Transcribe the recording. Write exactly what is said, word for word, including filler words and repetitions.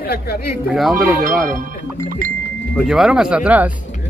Mira dónde lo llevaron. Lo llevaron hasta atrás.